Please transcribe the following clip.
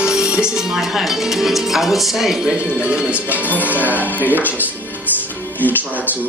This is my home. I would say breaking the limits, but not the religious limits. You try to